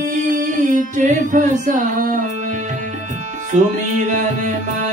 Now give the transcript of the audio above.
बीच फसावे। सुमिरन।